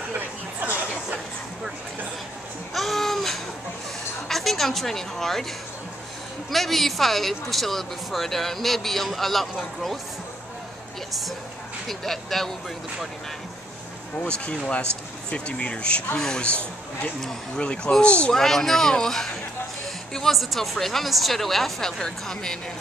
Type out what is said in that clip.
Feel it needs to get to work with? I think I'm training hard. Maybe if I push a little bit further, maybe a lot more growth. Yes, I think that will bring the 49. What was key in the last 50 meters? Shakeema was getting really close, right Ooh, I on your hip. It was a tough race. I mean, straight away, I felt her coming, and